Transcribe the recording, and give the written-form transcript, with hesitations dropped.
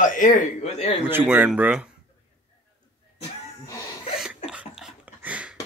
Eric, what's Eric What you wearing, bro?